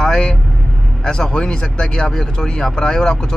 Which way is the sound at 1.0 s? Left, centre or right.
Centre.